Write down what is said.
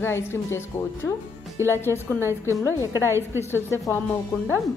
Ice cream చేసుకోవచ్చు. ఇలా చేసుకున్న ఐస్ క్రీమ్లో ఎక్కడ ఐస్ క్రిస్టల్సే ఫామ్ అవ్వకుండా.